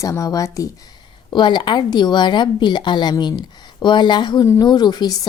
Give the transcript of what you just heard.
সামাওয়াতি ওয়াল আরদি ওয়া রাব্বিল আলামিন ওয়া লাহুন নূরু ফিস।